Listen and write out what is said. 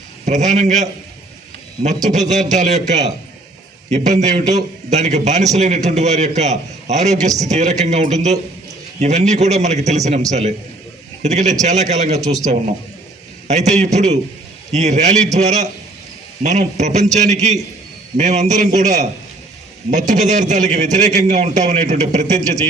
ప్రధానంగా మత్తు పదార్థాల యొక్క ఇబ్బంది ఏమిటో, దానికి బానిసలైనటువంటి వారి యొక్క ఆరోగ్య స్థితి ఏ రకంగా ఉంటుందో, ఇవన్నీ కూడా మనకి తెలిసిన అంశాలే. ఎందుకంటే చాలా కాలంగా చూస్తూ ఉన్నాం. అయితే ఇప్పుడు ఈ ర్యాలీ ద్వారా మనం ప్రపంచానికి మేమందరం కూడా మత్తు పదార్థాలకి వ్యతిరేకంగా ఉంటామనేటువంటి ప్రతిజ్ఞ.